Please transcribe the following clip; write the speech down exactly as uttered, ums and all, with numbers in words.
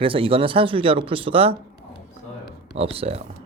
그래서 이거는 산술기하로 풀 수가 없어요. 없어요.